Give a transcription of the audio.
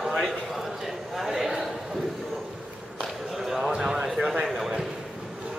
合わない合わない、手がないんだこれ。